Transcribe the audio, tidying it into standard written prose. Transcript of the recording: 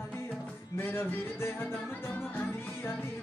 मेरा विरद है दम दम अली अली।